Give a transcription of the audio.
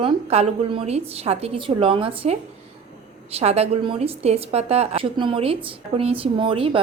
কালো গোলমরিচ, সাথে কিছু লং আছে, সাদা গোলমরিচ, তেজপাতা, শুকনো মরিচ। তারপর নিয়েছি মৌরি বা।